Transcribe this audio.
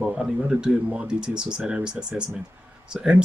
And you want to do a more detailed suicidal risk assessment. So.